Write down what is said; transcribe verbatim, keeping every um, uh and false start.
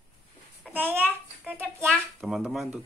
Udah ya, tutup ya. Teman-teman.